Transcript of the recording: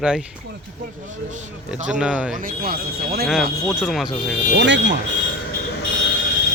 প্রায় এর জন্য। অনেক মাছ আছে, অনেক। হ্যাঁ, প্রচুর মাছ আছে এখানে। অনেক মাছ।